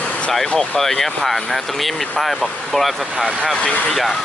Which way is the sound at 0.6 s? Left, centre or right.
Centre.